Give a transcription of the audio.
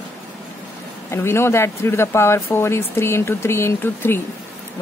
And we know that 3 to the power 4 is 3 into 3 into 3.